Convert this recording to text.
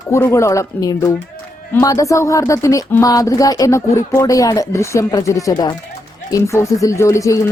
മണിക്കൂറുകളോളം നീണ്ടു. മതസൗഹാർദ്ദത്തിന് മാതൃക എന്ന കുറിപ്പോടെയാണ് ദൃശ്യം പ്രചരിച്ചത്. ഇൻഫോസിസിൽ ജോലി ചെയ്യുന്ന